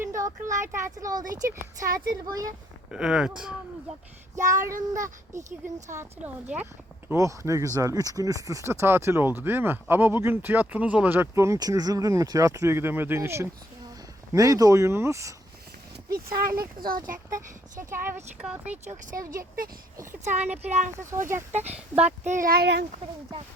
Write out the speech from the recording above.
De okullar tatil olduğu için tatil boyu olmayacak. Yarın da 2 gün tatil olacak. Oh ne güzel. 3 gün üst üste tatil oldu, değil mi? Ama bugün tiyatronuz olacaktı. Onun için üzüldün mü tiyatroya gidemediğin için? Neydi oyununuz? Bir tane kız olacaktı. Şeker ve çikolatayı çok sevecekti. İki tane prenses olacaktı. Bakterilerden koruyacak.